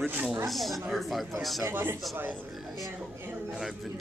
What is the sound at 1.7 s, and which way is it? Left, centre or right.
Speech, right.